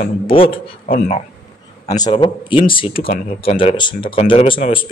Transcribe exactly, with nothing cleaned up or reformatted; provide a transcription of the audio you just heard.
Both or none. Answer ହେବ in situ conservation. The conservation of.